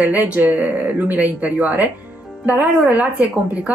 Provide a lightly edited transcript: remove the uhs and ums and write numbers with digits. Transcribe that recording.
Înțelege lumile interioare, dar are o relație complicată.